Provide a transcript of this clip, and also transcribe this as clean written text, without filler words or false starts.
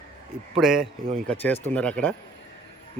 ఇప్పుడే ఇగో ఇంకా చేస్తున్నారు అక్కడ.